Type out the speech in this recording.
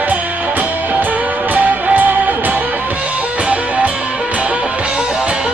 (no speech)